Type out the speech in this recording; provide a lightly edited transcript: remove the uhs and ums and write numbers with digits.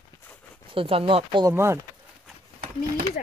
Since I'm not full of mud. Me neither.